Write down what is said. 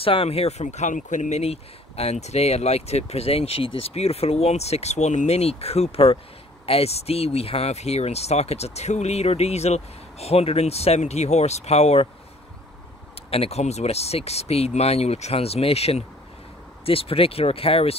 Sam here from Colm Quinn Mini, and today I'd like to present you this beautiful 161 Mini Cooper SD we have here in stock. It's a 2-litre diesel, 170 horsepower, and it comes with a 6-speed manual transmission. This particular car is